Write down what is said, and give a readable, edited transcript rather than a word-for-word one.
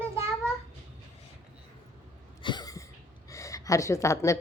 हर्षूचा हात नाही.